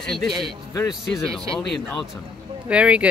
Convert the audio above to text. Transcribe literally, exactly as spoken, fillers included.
And this is very seasonal, only in autumn. Very good.